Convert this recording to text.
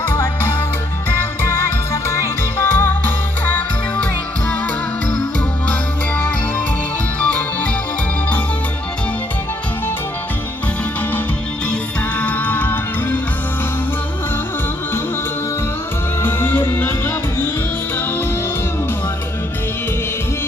ยิ้มนางรำยิ้ม